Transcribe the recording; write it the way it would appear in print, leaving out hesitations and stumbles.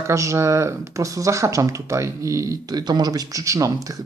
Taka, że po prostu zahaczam tutaj i to może być przyczyną.